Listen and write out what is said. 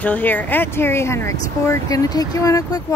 Here at Terry Henricks Ford, going to take you on a quick walk.